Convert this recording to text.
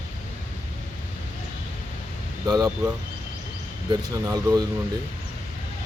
దాదాపుగా గడిచిన 4 రోజుల నుండి.